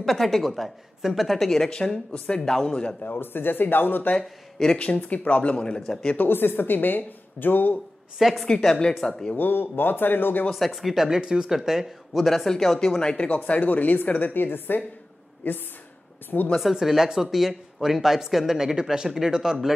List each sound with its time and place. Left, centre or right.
0.0 s a woman's voice: centre
1.7 s speech: centre
3.2 s a man's voice: left
4.2 s speech: centre
4.7 s speech: left
6.1 s speech: left
8.2 s a woman's voice: centre
8.5 s speech: centre
9.4 s a man's voice: left
10.5 s a woman's voice: centre
11.1 s speech: centre
13.4 s speech: left
16.7 s speech: centre